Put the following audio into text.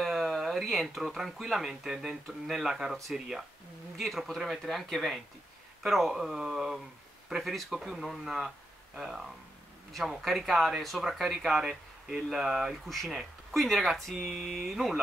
Rientro tranquillamente dentro nella carrozzeria. Dietro potrei mettere anche 20, però preferisco più non diciamo caricare, sovraccaricare il cuscinetto. Quindi ragazzi, nulla.